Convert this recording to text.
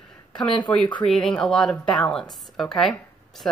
Coming in for you, creating a lot of balance, okay?